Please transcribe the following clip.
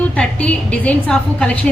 30 designs of collection.